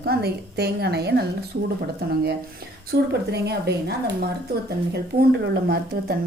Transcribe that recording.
அந்த தேங்காய் எண்ணெயை நல்லா சூடுபடுத்தணுங்க. சூடுபடுத்துனீங்க அப்படின்னா அந்த மருத்துவத்தன்மைகள், பூண்டில் உள்ள மருத்துவத்தன்மை.